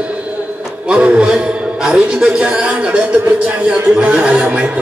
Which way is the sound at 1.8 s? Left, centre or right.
Centre.